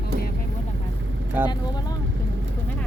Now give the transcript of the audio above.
ออกแบบไปหมดแล้วค่ะ ครับ อาจารย์โอมาลองขึ้นคุณไหมคะ